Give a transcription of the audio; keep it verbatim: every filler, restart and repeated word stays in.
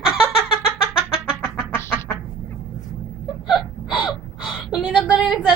Hindi na tuloy.